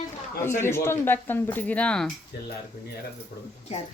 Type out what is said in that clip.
ಎಷ್ಟೊಂದು ಬ್ಯಾಗ್ ತಂದ್ಬಿಟ್ಟಿದ್ದೀರಾ? ಎಲ್ಲರಿಗೂ ಯಾರಾದ್ರೂ ಕೊಡ್ಬೇಕು.